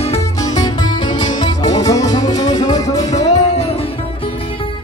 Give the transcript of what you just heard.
Sabor, sabor, sabor, sabor, sabor, sabor, sabor.